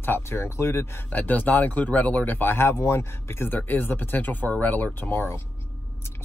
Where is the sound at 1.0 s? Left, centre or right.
Left.